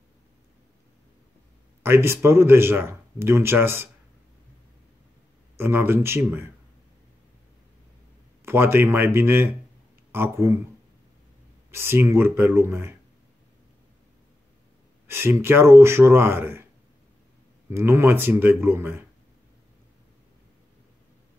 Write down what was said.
Ai dispărut deja de un ceas în adâncime. Poate-i mai bine acum, singur pe lume. Simt chiar o ușurare, nu mă țin de glume.